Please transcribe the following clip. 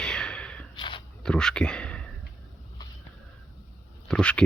Трошки. Трошки.